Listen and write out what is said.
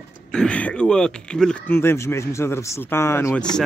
وكيبان لك التنظيم في جمعية مساندة درب السلطان وهذا.